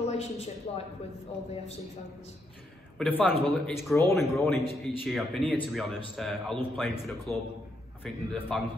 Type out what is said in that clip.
Relationship like with all the FC fans? With the fans, well, it's grown and grown each year I've been here, to be honest. I love playing for the club. I think the fans